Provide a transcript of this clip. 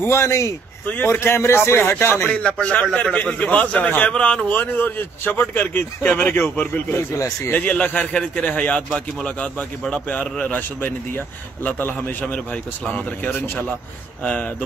हुआ नहीं तो और कैमरे से हटा नहीं। लपड़ लपड़ लपड़ लपड़। के बाद कैमरा ऑन हुआ नहीं और ये चपट करके कैमरे के ऊपर। बिल्कुल बिल्कुल ऐसी है। जी। अल्लाह खैर खैरियत करे, हयात बाकी मुलाकात बाकी। बड़ा प्यार राशिद भाई ने दिया, अल्लाह ताला हमेशा मेरे भाई को सलामत रखे और इंशाअल्लाह।